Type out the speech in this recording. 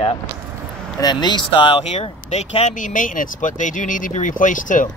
And then these style here, they can be maintenance, but they do need to be replaced too.